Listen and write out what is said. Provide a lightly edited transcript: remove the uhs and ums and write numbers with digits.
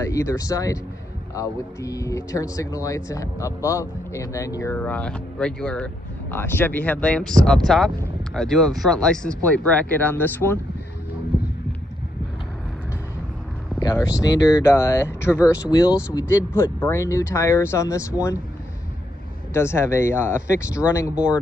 Either side, with the turn signal lights above, and then your regular Chevy headlamps up top. I do have a front license plate bracket on this one. Got our standard Traverse wheels. We did put brand new tires on this one. It does have a fixed running board.